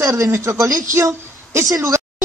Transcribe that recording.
De nuestro colegio es el lugar.